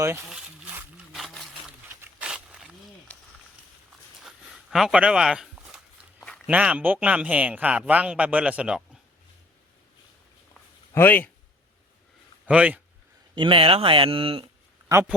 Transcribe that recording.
ย เฮาก็ได้ว่า น้ำบกน้ำแห้งขาดวังไปเบิดแล้วซั่นดอก เฮ้ย เฮ้ย อีแม่ลาวให้อัน เอา